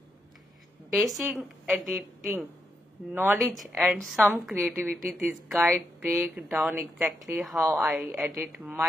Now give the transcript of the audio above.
Basic editing knowledge and some creativity. This guide break down exactly how I edit my